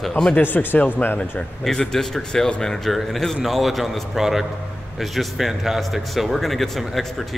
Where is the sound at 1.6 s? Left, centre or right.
Centre.